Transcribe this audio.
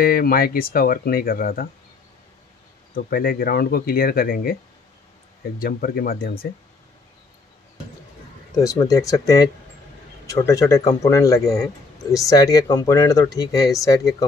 Mic इसका work नहीं कर रहा था, तो पहले ग्राउंड को क्लियर करेंगे एक जंपर के माध्यम से। तो इसमें देख सकते हैं छोटे छोटे कंपोनेंट लगे हैं। तो इस साइड के कंपोनेंट तो ठीक है, इस साइड के।